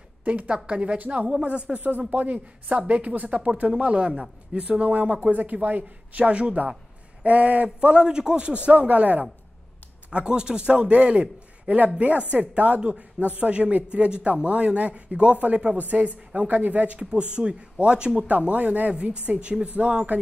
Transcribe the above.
Tem que estar com o canivete na rua, mas as pessoas não podem saber que você está portando uma lâmina. Isso não é uma coisa que vai te ajudar. Falando de construção, galera, a construção dele, ele é bem acertado na sua geometria de tamanho, né? Igual eu falei para vocês, é um canivete que possui ótimo tamanho, né? 20 centímetros, não é um canivete